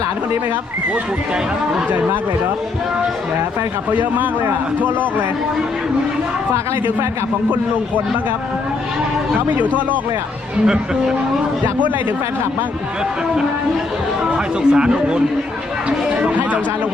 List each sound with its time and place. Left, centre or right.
3.9 s a man's voice: right
14.3 s speech: right
15.9 s a sound: right
16.3 s speech: right